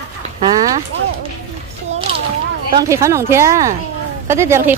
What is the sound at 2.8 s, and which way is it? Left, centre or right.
Speech, centre.